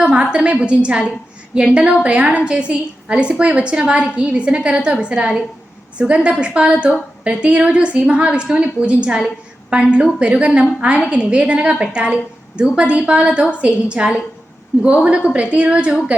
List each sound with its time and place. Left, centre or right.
0.0 s a woman's voice: centre